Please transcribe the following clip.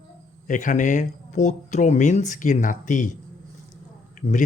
এখানে পৌত্র মিন্স কি নাতি।